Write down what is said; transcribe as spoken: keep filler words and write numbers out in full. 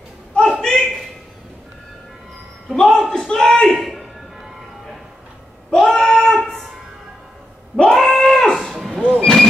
Achtung! Der Markenstreich! Balance! Marsch!